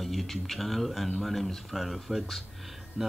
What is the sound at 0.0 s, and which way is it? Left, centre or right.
Speech, centre.